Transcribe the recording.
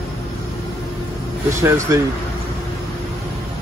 This has the